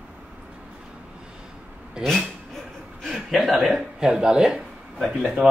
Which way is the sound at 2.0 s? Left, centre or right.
Centre.